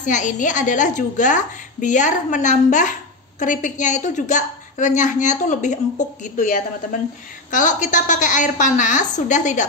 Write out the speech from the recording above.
Ini adalah juga biar menambah keripiknya itu juga renyahnya itu lebih empuk gitu ya teman-teman. Kalau kita pakai air panas sudah tidak